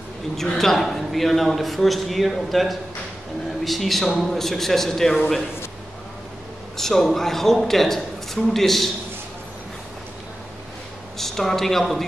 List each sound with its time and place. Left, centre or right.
0.4 s a man's voice: centre
6.8 s a man's voice: centre
11.1 s speech: centre